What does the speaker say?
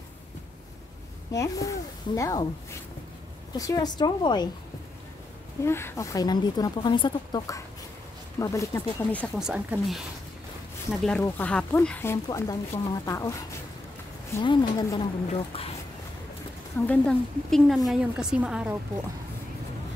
Yeah? No. Because you're a strong boy. Yeah. Okay, nandito na po kami sa tuktok. Babalik na po kami sa kung saan kami naglaro kahapon. Ayan po, ang dami pong mga tao. Ayan, ang ganda ng bundok. Ang gandang tingnan ngayon kasi maaraw po.